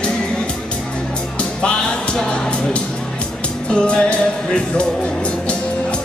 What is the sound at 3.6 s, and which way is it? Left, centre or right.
Music, centre.